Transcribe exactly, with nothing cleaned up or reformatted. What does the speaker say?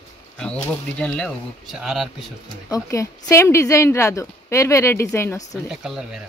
ఒక్కొక్క డిజైన్ లో ఒక్కొక్క ఆరు ఆరు పీస్ వస్తుంది. Okay, same design రాదు, వేరే వేరే డిజైన్ వస్తుంది. అంటే కలర్ వేరే.